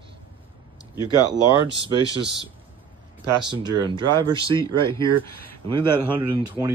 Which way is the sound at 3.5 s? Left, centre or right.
Centre.